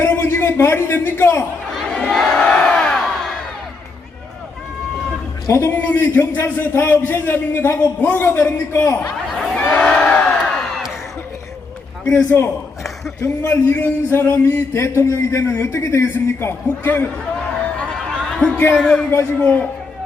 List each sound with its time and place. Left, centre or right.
0.0 s a man's voice: left
1.9 s crowd: centre
5.5 s speech: left
5.7 s a man's voice: left
9.2 s a sound: centre
9.6 s crowd: centre
12.1 s a man's voice: left
13.2 s speech: left
13.8 s a man's voice: left
17.9 s a sound: centre
18.7 s music: centre